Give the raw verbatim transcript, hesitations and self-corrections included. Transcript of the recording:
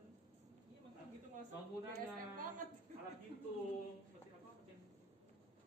Iya, makanya gitu masuk Bangunannya, B S M banget. Alat hitung, mesin apa, mesin.